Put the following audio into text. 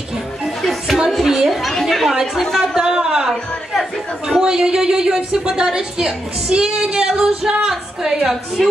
Смотри, внимательно, так. Ой-ой-ой-ой, все подарочки. Ксения Лужанская.